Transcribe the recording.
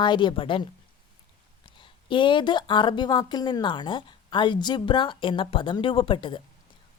ആര്യഭടൻ. ഏത് അറബി വാക്കിൽ നിന്നാണ് അൾജിബ്ര എന്ന പദം രൂപപ്പെട്ടത്?